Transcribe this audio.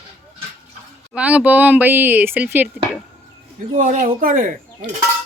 வாங்க போவோம், போய் செல்ஃபி எடுத்துட்டு. எங்கே வர? உட்காரு.